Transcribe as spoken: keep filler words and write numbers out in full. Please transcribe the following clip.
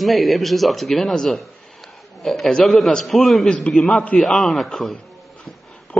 Made. דער אייבערשטער זאגט, ס'איז געווען אזוי. ער זאגט דארט אז פורים איז בגימטריא אהרן הכהן.